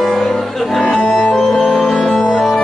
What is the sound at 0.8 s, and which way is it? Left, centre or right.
Music, centre.